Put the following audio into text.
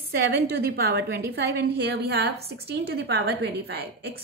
7 to the power 25 and here we have 16 to the power 25.